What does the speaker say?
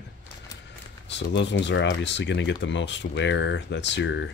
So those ones are obviously going to get the most wear. That's your